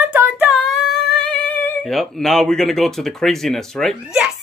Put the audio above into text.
Dun, dun! Yep. Now we're going to go to the craziness, right? Yes!